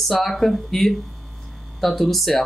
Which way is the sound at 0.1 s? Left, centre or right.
Centre.